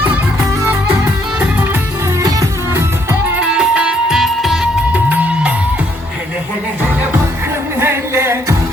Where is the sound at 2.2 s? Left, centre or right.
Right.